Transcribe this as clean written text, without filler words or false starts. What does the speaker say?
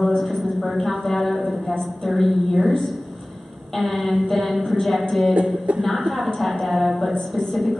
Well as Christmas bird count data over the past 30 years, and then projected not habitat data, but specifically